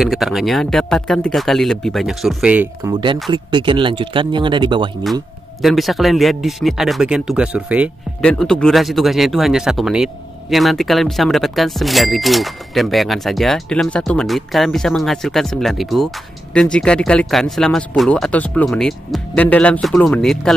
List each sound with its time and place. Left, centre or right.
0.0 s speech: centre; by 4.9 s right
5.6 s speech: centre